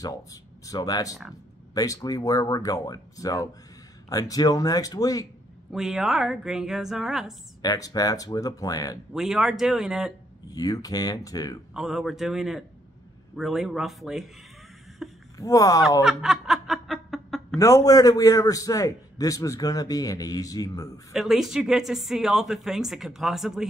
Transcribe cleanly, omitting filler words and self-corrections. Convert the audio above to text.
Results. So that's basically where we're going. So until next week. We are Gringos R Us. Expats with a plan. We are doing it. You can too. Although we're doing it really roughly. Wow. Nowhere did we ever say this was going to be an easy move. At least you get to see all the things that could possibly